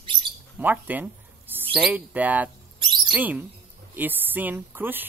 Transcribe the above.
Martin said that theme is seen crucial.